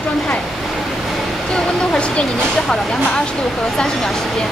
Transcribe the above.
状态。这个温度和时间已经设好了，220度和30秒时间。